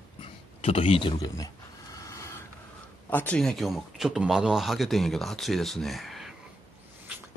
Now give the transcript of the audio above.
ちょっと引いてるけどね。暑いね、今日も。ちょっと窓は開けてんやけど、暑いですね。